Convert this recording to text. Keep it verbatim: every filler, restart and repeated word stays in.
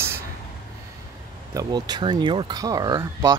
That will turn your car box.